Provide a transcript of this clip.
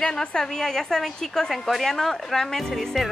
No sabía, ya saben chicos, en coreano ramen se dice